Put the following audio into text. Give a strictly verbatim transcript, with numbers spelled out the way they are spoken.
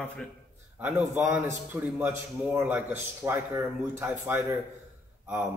Confident. I know Vaughn is pretty much more like a striker, Muay Thai fighter. Um,